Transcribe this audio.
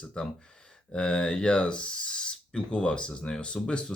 Там. Я спілкувався з нею особисто.